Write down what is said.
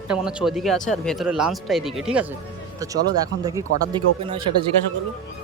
মনে হচ্ছে ওইদিকে আছে, আর ভেতরে লাঞ্চটা এদিকে, ঠিক আছে। তো চলো এখন দেখি কটার দিকে ওপেন হয় সেটা জিজ্ঞাসা করবো।